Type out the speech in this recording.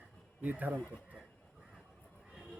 নির্ধারণ করত।